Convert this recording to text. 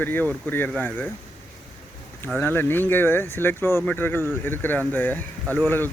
பெரிய ஒரு கூரியர் தான் இது. அதனால் நீங்கள் சில கிலோமீட்டர்கள் இருக்கிற அந்த அலுவலகங்கள்.